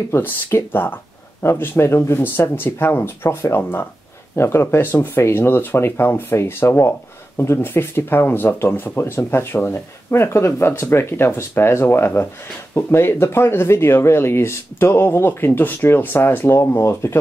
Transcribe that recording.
People had skipped that. I've just made £170 profit on that. You know, I've got to pay some fees, another £20 fee. So what? £150 I've done for putting some petrol in it. I mean, I could have had to break it down for spares or whatever. But mate, the point of the video really is don't overlook industrial sized lawnmowers, because